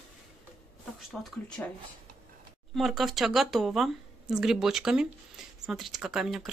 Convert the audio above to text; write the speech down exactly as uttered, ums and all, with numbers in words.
Так что отключаюсь. Морковча готова с грибочками. Смотрите, какая у меня